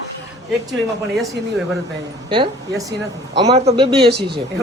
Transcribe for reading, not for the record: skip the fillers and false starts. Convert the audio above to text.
એકચ્યુઅલીમાં પણ એસી નહીં હોય ભરતભાઈ. હે? એસી નથી. અમારે તો બે બે એસી છે.